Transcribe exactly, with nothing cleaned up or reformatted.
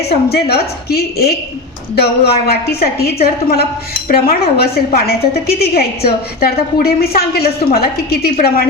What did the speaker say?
समजेलच की एक द वाटीसाठी जर तुम्हाला प्रमाण हवं असेल पाण्याचं तर किती घ्यायचं. तर आता पुढे मी सांगेलच तुम्हाला की किती प्रमाण.